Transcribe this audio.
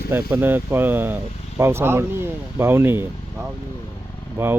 आहे, पण पावसामुळे भाव नाही आहे. भाव नाही आहे. भाव नहीं है. भाव.